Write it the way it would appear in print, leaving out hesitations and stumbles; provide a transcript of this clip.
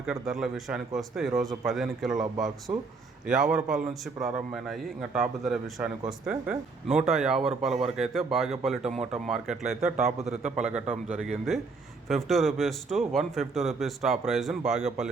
Market ధరల విషయానికి వస్తే ఈరోజు 15 కిలోల బాక్సు 50 రూపాయల నుంచి ప్రారంభమైనాయి. ఇంకా టాప్ ధర విషయానికి వస్తే 150 రూపాయల వరకు అయితే బాగేపల్లి టమోటా మార్కెట్లో అయితే టాప్ ధర అయితే పలకటం జరిగింది. ₹50 to ₹150 top price in Bagepalli.